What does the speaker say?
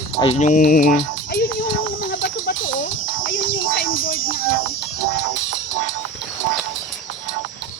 Ayun yung Ayun yung mga bato-bato, oh. Ayun yung signboard na ano.